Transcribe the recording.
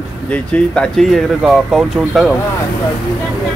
យាយជីតាជីឬក៏កូនជូនទៅ?